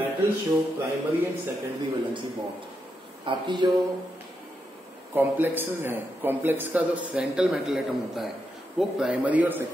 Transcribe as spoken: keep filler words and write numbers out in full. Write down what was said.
Metal show primary and secondary valency both. आपकी जो complexes हैं, कॉम्प्लेक्स का जो central metal atom होता है वो प्राइमरी और।